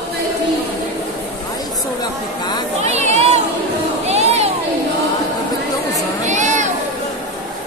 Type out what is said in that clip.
Aí soube apitar agora. Foi eu! Eu! Ah, também estão usando. Eu!